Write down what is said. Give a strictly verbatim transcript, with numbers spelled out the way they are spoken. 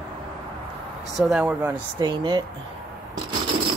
So then we're gonna stain it.